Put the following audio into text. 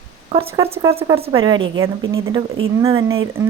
കുറച്ച് കുറച്ച് കുറച്ച് കുറച്ച് പരിപാടിയൊക്കെ ആയിരുന്നു. പിന്നെ ഇതിന്റെ ഇന്ന് തന്നെ.